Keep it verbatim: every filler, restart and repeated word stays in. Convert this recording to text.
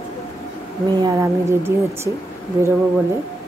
মেয়ে আর আমি রেডি হচ্ছি বেরোবো বলে।